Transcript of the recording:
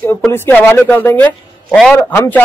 Police के हवाले कर देंगे। और हम।